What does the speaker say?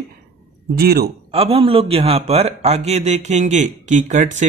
0। अब हम लोग यहाँ पर आगे देखेंगे कि कट से।